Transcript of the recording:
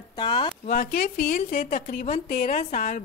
वाक़ फ़ील से तकरीबन 13 साल।